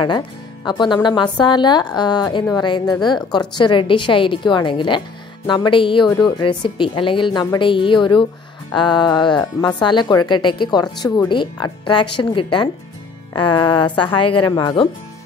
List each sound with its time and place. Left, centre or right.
0.7 s speech: centre